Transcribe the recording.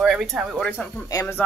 Or every time we order something from Amazon.